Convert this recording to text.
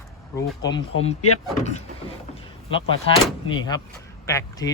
รูกลมคมเปียบ ล็อกฝาท้ายนี่ครับแกกที